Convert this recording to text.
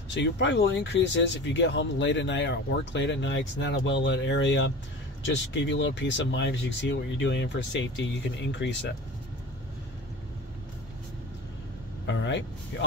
So you probably will increase this if you get home late at night or work late at night. It's not a well-lit area. Just give you a little peace of mind as you see what you're doing for safety. You can increase it. All right.